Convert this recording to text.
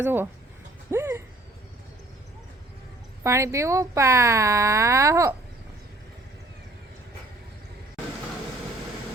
જુઓ, પાણી પીવું પાહો.